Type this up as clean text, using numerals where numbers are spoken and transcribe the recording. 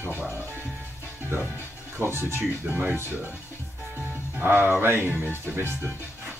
That constitute the motor. Our aim is to miss them.